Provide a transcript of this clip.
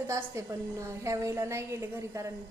असते, पण ह्या वेळेला नाही गेले घरी कारण.